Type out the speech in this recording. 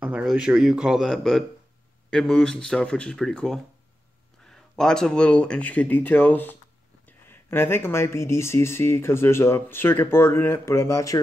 I'm not really sure what you call that, but it moves and stuff, which is pretty cool. Lots of little intricate details. And I think it might be DCC because there's a circuit board in it, but I'm not sure.